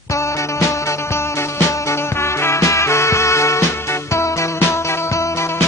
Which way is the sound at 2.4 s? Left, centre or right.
Left.